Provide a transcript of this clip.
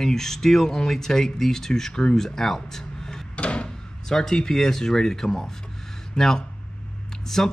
And you still only take these two screws out. So our TPS is ready to come off. Now,